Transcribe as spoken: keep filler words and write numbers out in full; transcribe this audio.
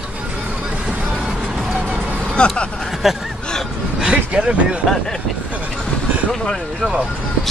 He's getting me that. I don't know what it is about.